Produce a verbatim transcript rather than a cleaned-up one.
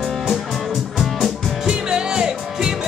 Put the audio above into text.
Keep me, keep me.